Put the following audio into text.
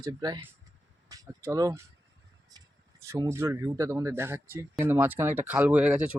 প্রায়। আর চলো সমুদ্রের ভিউটা তোমাদের দেখাচ্ছি। কিন্তু মাঝখানে একটা খাল বয়ে গেছে।